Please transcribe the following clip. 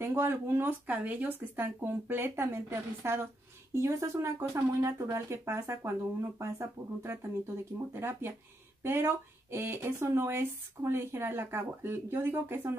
Tengo algunos cabellos que están completamente rizados. Y yo, eso es una cosa muy natural que pasa cuando uno pasa por un tratamiento de quimioterapia. Pero eso no es, como le dijera, yo digo que eso no.